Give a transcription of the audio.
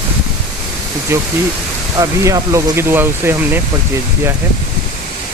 जो कि अभी आप लोगों की दुआ से हमने परचेज किया है।